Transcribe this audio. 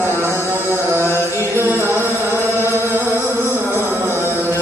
إله.